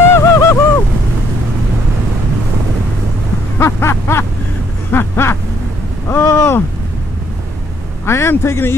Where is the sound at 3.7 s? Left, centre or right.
Left.